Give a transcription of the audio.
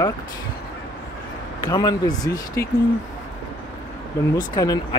Kann man besichtigen. Man muss keinen